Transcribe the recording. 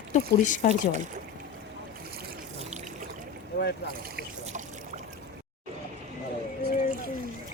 তো পরিষ্কার জল।